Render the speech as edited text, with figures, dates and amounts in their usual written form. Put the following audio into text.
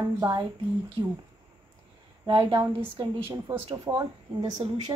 By p cube. Write down this condition first of all in the solution.